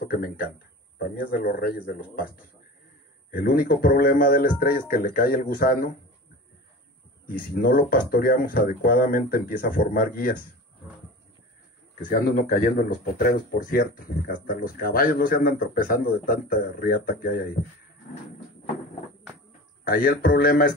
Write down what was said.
Que me encanta. Para mí es de los reyes de los pastos. El único problema de la estrella es que le cae el gusano y si no lo pastoreamos adecuadamente empieza a formar guías. Que se andan uno cayendo en los potreros, por cierto. Hasta los caballos no se andan tropezando de tanta riata que hay ahí. Ahí el problema es